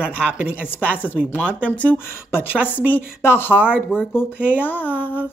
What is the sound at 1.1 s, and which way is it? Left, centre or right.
Speech, right.